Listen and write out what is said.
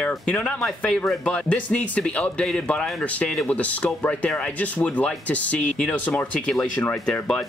You know, not my favorite, but this needs to be updated, but I understand it with the sculpt right there. I just would like to see, you know, some articulation right there, but